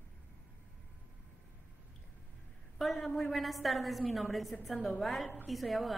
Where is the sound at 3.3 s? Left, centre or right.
Centre.